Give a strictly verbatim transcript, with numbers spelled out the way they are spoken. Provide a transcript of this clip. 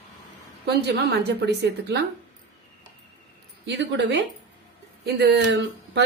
கொஞ்சமா மஞ்சள் பொடி சேர்த்துக்கலாம். இது கூடவே இந்த.